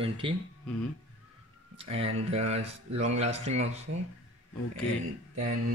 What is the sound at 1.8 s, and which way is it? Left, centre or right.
Speech, centre.